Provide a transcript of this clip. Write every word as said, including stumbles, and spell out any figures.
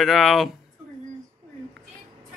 Right now.